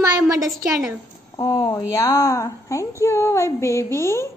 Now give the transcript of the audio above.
My mother's channel. Oh yeah, thank you, my baby.